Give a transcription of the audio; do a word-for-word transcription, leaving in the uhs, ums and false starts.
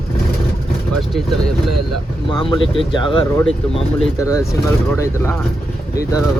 First ಈ ಥರ ಇರಲೇ ಇಲ್ಲ. ಮಾಮೂಲಿ ಜಾಗ ರೋಡ್ ಇತ್ತು, ಮಾಮೂಲಿ ಈ ಥರ ಸಿಂಗಲ್ ರೋಡ್ ಐತಲ್ಲ, ಈ ಥರ.